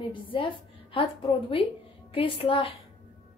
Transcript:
بزاف. هاد produit كيصلاح.